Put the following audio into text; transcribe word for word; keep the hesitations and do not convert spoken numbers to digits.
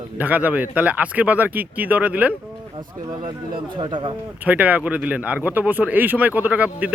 ঢাকা যাবে। তাহলে আজকের বাজার কি কি দরে দিলেন? আজকে বাজার দিলাম ছয় টাকা। ছয় টাকা করে দিলেন। আর গত বছর এই সময় কত টাকা দিতে?